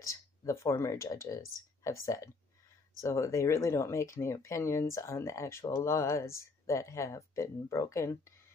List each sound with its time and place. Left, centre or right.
0.0 s speech: left